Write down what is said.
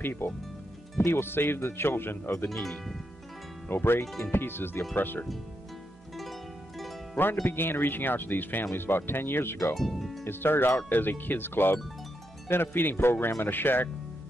People. He will save the children of the needy and will break in pieces the oppressor. Rhonda began reaching out to these families about 10 years ago. It started out as a kids club, then a feeding program in a shack.